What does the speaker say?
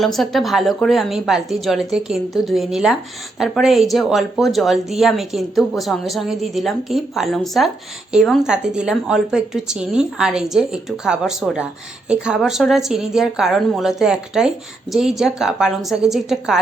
পালং শাকটা ভালো করে আমি বালতির জলেতে কিন্তু ধুয়ে নিলাম। তারপরে এই যে অল্প জল দিয়ে আমি কিন্তু সঙ্গে সঙ্গে দিয়ে দিলাম কি পালং শাক, এবং তাতে দিলাম অল্প একটু চিনি আর এই যে একটু খাবার সোডা। এই খাবার সোডা চিনি দেওয়ার কারণ মূলত একটাই, যেই যা পালং শাকের যে একটা।